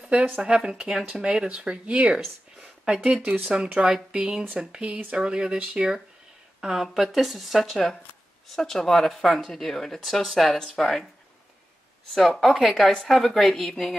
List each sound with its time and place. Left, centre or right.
0.4 s speech: centre
3.8 s speech: centre
6.6 s speech: centre
12.1 s a woman's voice: centre